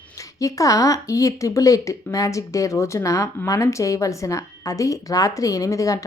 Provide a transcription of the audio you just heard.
ఇక ఈ 888 magic day రోజున మనం చేయవలసిన అది రాత్రి 8 గంటల.